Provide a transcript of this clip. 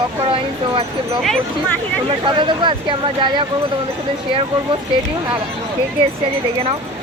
Blog করা হয়নি, তো আজকে ব্লগ করছি। তোমরা সাথে থাকো, আজকে আমরা যা যা করবো তোমাদের সাথে শেয়ার করবো। Stay tune. আর কে কে এসছে আজকে দেখে নাও।